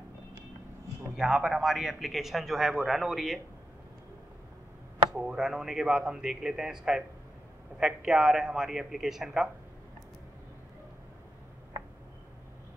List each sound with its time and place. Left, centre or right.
1.1 s a man's voice: centre
5.2 s a man's voice: centre